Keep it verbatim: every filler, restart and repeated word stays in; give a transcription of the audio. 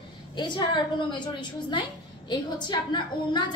এছাড়া আর কোনো major issues নাই। এই হচ্ছে আপনার ওড়না।